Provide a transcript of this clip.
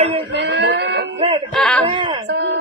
อ่า